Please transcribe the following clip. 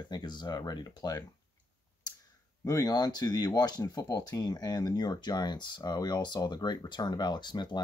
I think is ready to play. Moving on to the Washington football team and the New York Giants. We all saw the great return of Alex Smith.